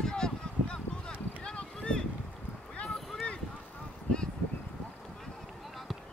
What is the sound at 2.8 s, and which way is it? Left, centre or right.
Boat, centre.